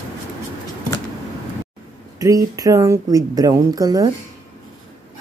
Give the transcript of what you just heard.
Tree trunk with brown color.